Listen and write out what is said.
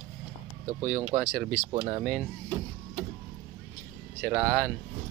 Ito po yung service po namin. Siraan.